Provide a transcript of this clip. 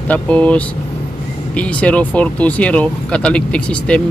Tapos P0420 catalytic system.